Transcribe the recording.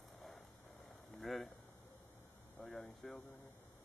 You ready? I got any shells in here?